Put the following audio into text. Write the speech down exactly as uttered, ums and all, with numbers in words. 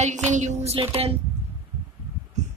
You can use little.